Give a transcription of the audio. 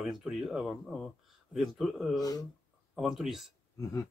Авантюрист.